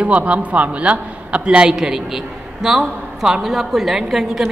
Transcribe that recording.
वो अब हम फार्मूला अप्लाई करेंगे। Now formula आपको लर्न करने का।